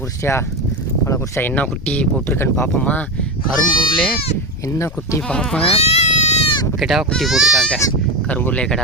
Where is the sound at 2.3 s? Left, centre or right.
Left.